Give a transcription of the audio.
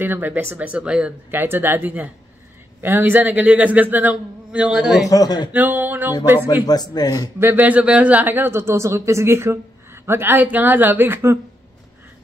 Tingnan, may beso-beso pa yun. Kahit sa daddy niya. Kaya minsan nagaligas-gas na ng ano eh. Nung May mga pisngi. Balbas na eh. Bebeso-beso sa akin, tutusok yung pisngi ko. Mag-ahit ka nga, sabi ko.